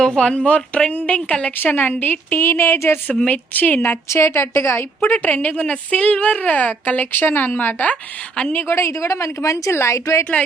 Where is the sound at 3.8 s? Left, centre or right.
Left.